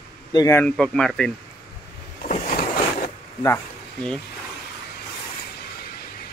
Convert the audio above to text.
Dengan box Martin. Nah, ini.